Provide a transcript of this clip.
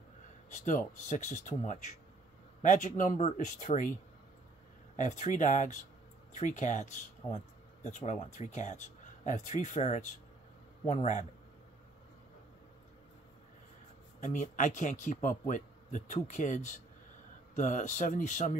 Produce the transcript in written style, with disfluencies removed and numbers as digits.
Still, 6 is too much. Magic number is 3. I have 3 dogs, 3 cats. That's what I want, 3 cats. I have 3 ferrets, 1 rabbit. I mean, I can't keep up with the 2 kids, the 70-some